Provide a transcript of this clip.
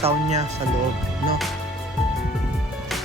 Town niya sa loob, no?